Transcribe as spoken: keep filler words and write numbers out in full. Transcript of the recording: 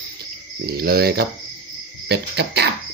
นี่เลยครับ เป็ดกับกับ